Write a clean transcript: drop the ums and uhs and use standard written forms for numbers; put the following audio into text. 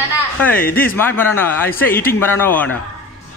Hey, this is my banana. I say eating banana one.